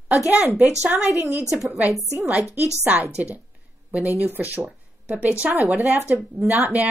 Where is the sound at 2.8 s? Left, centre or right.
Right.